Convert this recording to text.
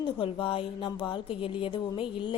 கொள்வாய். நம் வாழ்க்கையில் எதுவுமே இல்லை.